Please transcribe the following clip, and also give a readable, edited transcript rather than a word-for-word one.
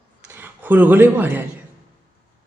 हुलगं लय भारी आले.